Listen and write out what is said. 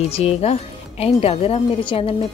कीजिएगा। एंड अगर आप मेरे चैनल में